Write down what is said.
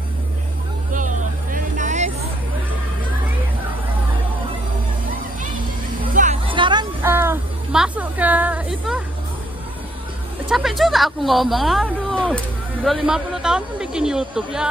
Tuh, very nice. Sekarang masuk ke itu. Capek juga aku ngomong, aduh. Udah 50 tahun pun bikin YouTube ya.